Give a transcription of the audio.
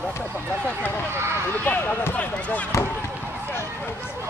Бросай сам, бросай сам, Ром. Или пас отдай, пас отдай.